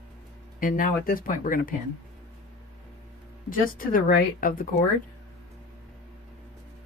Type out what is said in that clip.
And now at this point we're going to pin just to the right of the cord.